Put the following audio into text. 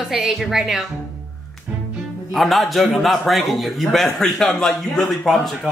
Estate agent right now. I'm not joking. I'm not pranking you. You better. I'm like, you really probably should call.